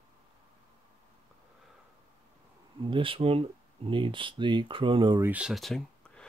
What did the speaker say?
This one needs the chrono resetting.